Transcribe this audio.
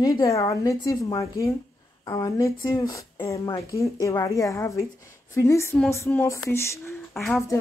Need our native Maggi, our native Maggi, Evbare, I have it. If you need small small fish, I have them.